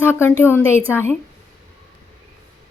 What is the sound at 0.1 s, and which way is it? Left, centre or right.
Speech, centre.